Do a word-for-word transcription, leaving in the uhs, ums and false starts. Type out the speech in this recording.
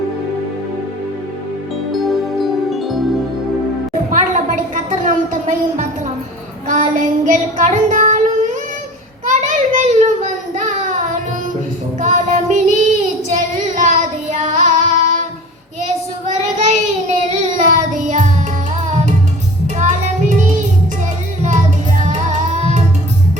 ஒரு பாடல பாடி கர்த்தர் நாமத்தை மகிமைப்படுத்தலாம். காலங்கள் கடந்தாலும் கடல் வெள்ளம் வந்தாலும் காலமினி செல்லாதியா, இயேசு வருகை நில்லாதியா, காலமினி செல்லாதியா.